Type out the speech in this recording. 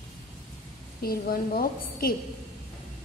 फिर 1 box skip.